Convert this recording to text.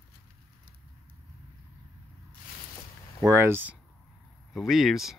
Whereas the leaves